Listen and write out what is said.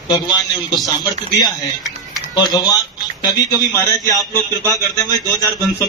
भगवान ने उनको सामर्थ्य दिया है। और भगवान कभी कभी महाराज जी आप लोग कृपा करते हैं, भाई दो चार बंसल।